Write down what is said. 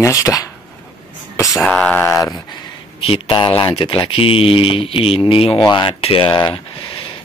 Sudah besar. Kita lanjut lagi. Ini wadah.